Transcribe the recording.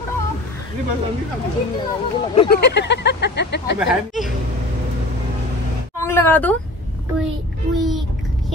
Song लगा दो।